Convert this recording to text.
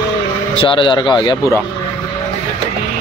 4000 का आ गया पूरा।